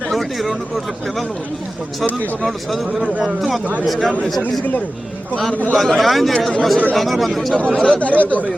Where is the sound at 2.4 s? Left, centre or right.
Centre.